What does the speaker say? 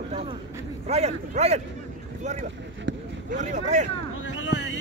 Brian, Brian, tú arriba. Tú arriba, Brian.